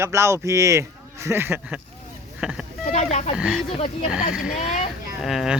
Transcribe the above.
กับเราพี้ เขาเจ้าอยากข้าวจี่ ซื้อข้าวจี่ให้เขาเจ้ากินแน่ เออ